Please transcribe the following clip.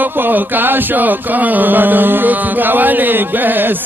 Pọ̀ ká ṣọ̀kan káwá lè gbẹ̀sìn.